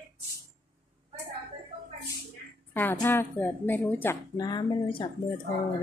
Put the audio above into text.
ค่ะถ้าเกิดไม่รู้จักนะไม่รู้จักเบอร์โทร